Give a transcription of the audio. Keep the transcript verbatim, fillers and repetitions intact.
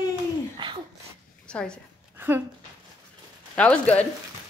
Ow. Sorry, Sam. That was good.